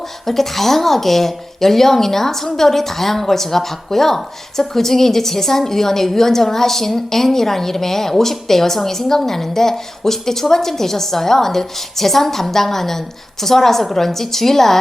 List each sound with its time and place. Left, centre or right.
0.3 s a woman's voice: centre